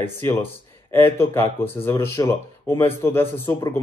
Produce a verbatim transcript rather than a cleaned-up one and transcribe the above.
Silos. Eto kako se završilo. Umesto da sa suprugom